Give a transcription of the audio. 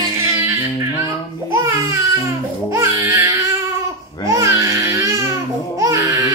Em nome do Senhor, vem em nome.